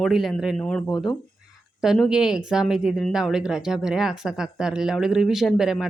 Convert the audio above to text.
ನೋಡಿಲ್ಲ ಅಂದರೆ ನೋಡ್ಬೋದು. ತನುಗೆ ಎಕ್ಸಾಮ್ ಇದ್ದಿದ್ದರಿಂದ ಅವಳಿಗೆ ರಜಾ ಬೇರೆ ಹಾಕ್ಸೋಕ್ಕಾಗ್ತಾ ಇರಲಿಲ್ಲ. ಅವಳಿಗೆ ರಿವಿಷನ್ ಬೇರೆ.